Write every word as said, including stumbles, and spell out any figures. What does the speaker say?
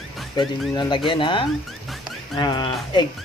Pwede nyo na lagyan ng uh, egg.